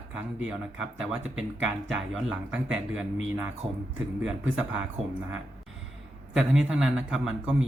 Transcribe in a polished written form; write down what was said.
ครั้งเดียวนะครับ แต่ว่าจะเป็นการจ่ายย้อนหลังตั้งแต่เดือนมีนาคมถึงเดือนพฤษภาคมนะฮะ แต่ทั้งนี้ทั้งนั้นนะครับมันก็มี